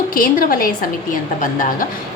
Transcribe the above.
ಕೇಂದ್ರ ವಲಯ ಸಮಿತಿ ಅಂತ ಬಂದಾಗ.